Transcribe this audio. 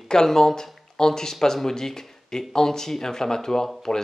Calmante, antispasmodique et anti-inflammatoire pour les